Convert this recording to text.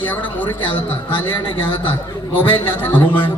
എവിടെ മുറിക്കകത്താ, തലയണയ്ക്കകത്താ, മൊബൈലിനകത്ത്. അമ്മൂമ്മ.